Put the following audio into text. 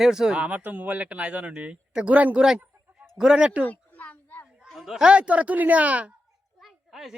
আমার তো মোবাইল একটা নাই জানো নি। তো ঘুরান ঘুরান ঘুরান একটু। এই তোরা তুলি না।